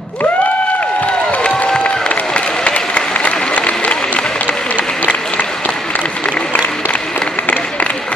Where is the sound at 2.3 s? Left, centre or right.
Left.